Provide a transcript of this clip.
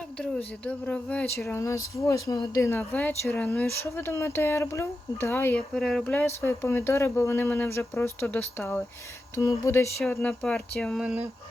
Так, друзі, доброго вечора. У нас 8 година вечора. Ну і що ви думаєте, я роблю? Да, я переробляю свої помідори, бо вони мене вже просто достали. Тому буде ще одна партія у мене.